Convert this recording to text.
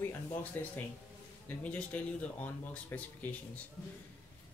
We unbox this thing, let me just tell you the on-box specifications.